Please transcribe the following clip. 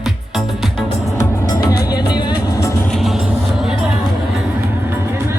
เป็นไงเย็นดีไหม เย็นไหม เย็นไหม?